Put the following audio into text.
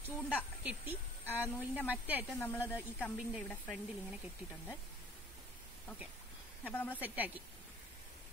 ചൂണ്ട കെട്ടി നൂലിന്റെ മറ്റേ അറ്റം നമ്മളത് ഈ കമ്പിന്റെ ഇവിടെ ഫ്രണ്ടിൽ ഇങ്ങനെ കെട്ടിയിട്ടുണ്ട്. ഓക്കെ, അപ്പൊ നമ്മൾ സെറ്റാക്കി.